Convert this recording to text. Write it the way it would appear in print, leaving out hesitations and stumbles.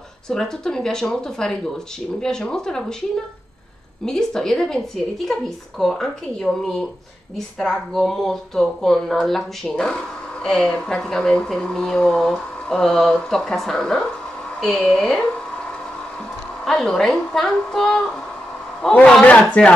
Soprattutto mi piace molto fare i dolci, mi piace molto la cucina, mi distoglie dai pensieri, ti capisco, anche io mi distraggo molto con la cucina, è praticamente il mio toccasana. E allora, intanto... Oh, grazie.